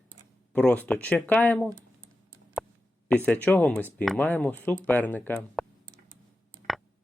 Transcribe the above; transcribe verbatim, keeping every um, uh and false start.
Просто чекаємо, після чого ми спіймаємо суперника.